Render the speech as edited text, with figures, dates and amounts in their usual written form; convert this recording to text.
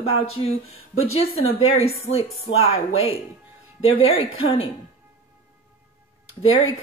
About you, but just in a very slick, sly way. They're very cunning. Very